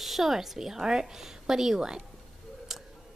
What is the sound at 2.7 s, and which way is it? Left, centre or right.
Tick, centre.